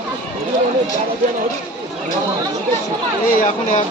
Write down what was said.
এই এখন।